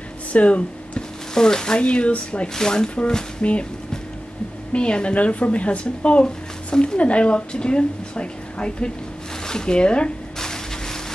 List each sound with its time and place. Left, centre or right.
0.3 s a sound: left
1.3 s speech: centre; by 2.5 s left
2.5 s speech: centre
3.4 s speech: left
4.7 s speech: left
7.0 s speech: left
10.4 s a sound: centre